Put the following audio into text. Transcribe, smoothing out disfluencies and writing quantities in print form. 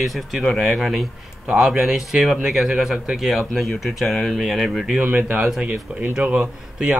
360 तो रहेगा नहीं। तो आप यानी सेव अपने कैसे कर सकते हैं कि अपने यूट्यूब चैनल में यानी वीडियो में डाल सके इसको इंट्रो को। तो ये।